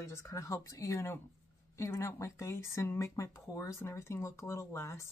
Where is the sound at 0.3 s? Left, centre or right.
Left.